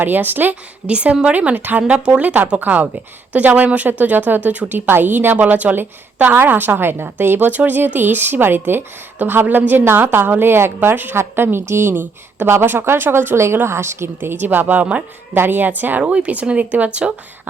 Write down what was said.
বাড়ি আসলে ডিসেম্বরে মানে ঠান্ডা পড়লে তারপর খাওয়া হবে। তো জামাইমশাই তো যথাযথ ছুটি পাইই না বলা চলে, তো আর আসা হয় না। তো এবছর যেহেতু এসছি বাড়িতে, তো ভাবলাম যে না তাহলে একবার স্বাদটা মিটিয়েই নিই। তো বাবা সকাল সকাল চলে গেলো হাঁস কিনতে। এই যে বাবা আমার দাঁড়িয়ে আছে, আর ওই পেছনে দেখতে পাচ্ছ।